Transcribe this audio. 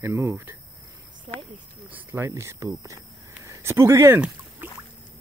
It moved. Slightly spooked. Slightly spooked. Spook again!